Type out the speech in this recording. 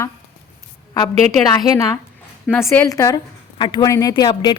Updated आहे ना? नसेल तर आठवणीने ते अपडेट.